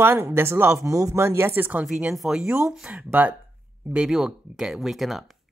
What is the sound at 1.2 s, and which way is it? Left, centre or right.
Speech, right.